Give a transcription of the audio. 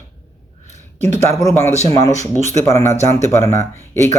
কিন্তু তারপরেও বাংলাদেশের মানুষ বুঝতে পারে না, জানতে পারে না। এই।